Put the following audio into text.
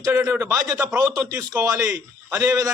బాధ్యత ప్రభుత్వం తీసుకోవాలి. అదేవిధంగా.